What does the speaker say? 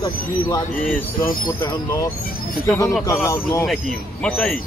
Aqui lá do Espírito Santo, conterrâneo nosso. Então vamos falar sobre os bonequinhos. Mostra aí.